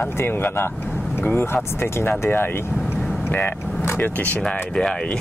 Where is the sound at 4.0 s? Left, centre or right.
Left.